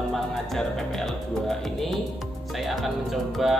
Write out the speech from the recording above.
Mengajar PPL 2 ini, saya akan mencoba